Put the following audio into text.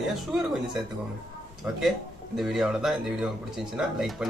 Sugar கொஞ்சம் சேர்த்துக்கோங்க. Okay, இந்த வீடியோ அவ்வளோதான். இந்த வீடியோ உங்களுக்கு பிடிச்சிருந்துச்சுன்னா லைக் பண்ணுங்க.